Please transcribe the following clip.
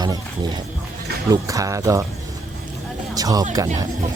เนี่ยนี่ฮะ ลูกค้าก็ ชอบกันฮะเนี่ย